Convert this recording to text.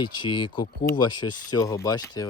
Чи кокува, щось з цього, бачите.